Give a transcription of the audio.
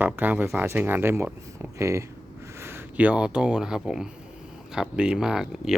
ปรับข้างไฟฟ้าใช้งานได้หมด โอเค เกียร์ออโต้นะครับผม ขับดีมากเหยียบ